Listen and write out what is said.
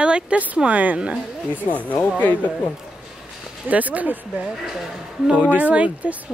I like this one. This one. Okay, that one. This one is better. No, I like this